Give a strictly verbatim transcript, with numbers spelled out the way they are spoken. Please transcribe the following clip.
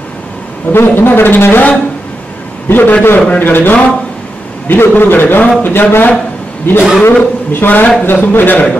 Okay, என்ன கிடைக்குனாக்கா bilik direktur பன்னெண்டு கிடைக்கும், bilik guru கிடைக்கும், pejabat, bilik guru, mesyuarat, pusat sumber இதான் கிடைக்கும்.